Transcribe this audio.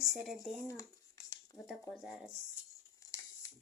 Середину. Отако зараз.